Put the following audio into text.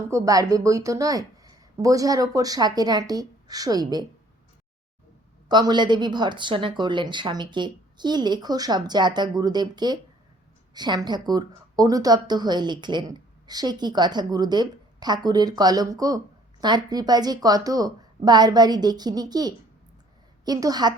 বাড়বে বই তো নয়, বোঝার ওপর শাকের আঁটি সইবে। কমলা দেবী ভর্ৎসনা করলেন স্বামীকে, কি লেখো সব যাতা গুরুদেবকে? শ্যাম ঠাকুর অনুতপ্ত হয়ে লিখলেন, সে কি কথা গুরুদেব, ঠাকুরের কলঙ্ক, তাঁর কৃপা যে কত, বারবারই দেখিনি কি? কিন্তু হাত।